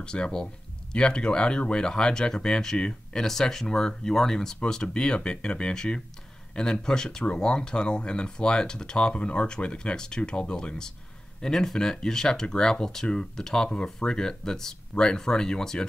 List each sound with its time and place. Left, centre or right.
0.0 s speech: centre